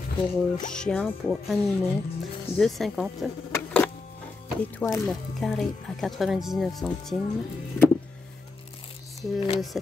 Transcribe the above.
Pour chiens, pour animaux, 2,50. Étoile carrée à 99 centimes. Cette